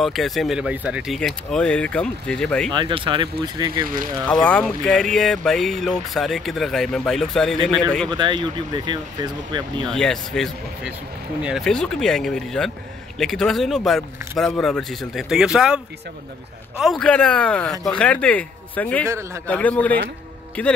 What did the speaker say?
कैसे हैं मेरे भाई सारे ठीक हैं? और कम जे भाई आजकल सारे पूछ रहे हैं कि आवाम कह रही है भाई लोग सारे किधर गायब हैं, भाई लोग सारे इधर नहीं है। भाई बताया यूट्यूब देखें, फेसबुक पे अपनी। यस, फेसबुक क्यों नहीं आ रहा, फेसबुक पे भी आएंगे मेरी जान, लेकिन थोड़ा सा नो बराबर बराबर चीज चलते हैं। तैयब साहब तीसरा बंदा भी साथ। ओ करना बखैर दे संगे तगड़े मुगड़े किधर।